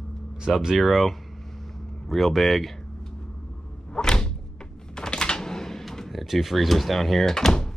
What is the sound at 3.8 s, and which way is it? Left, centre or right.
Door, centre.